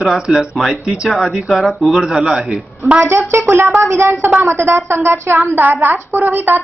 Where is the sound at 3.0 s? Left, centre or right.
Right.